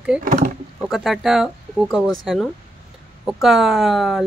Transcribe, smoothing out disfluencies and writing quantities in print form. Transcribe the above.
Okay, ఒక తట్ట ఊక పోసాను. ఒక.